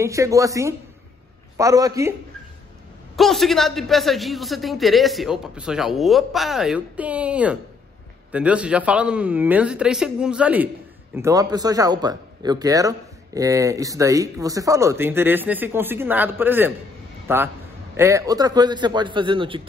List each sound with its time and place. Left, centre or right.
0.0 s a man's voice: centre
3.2 s a man's voice: centre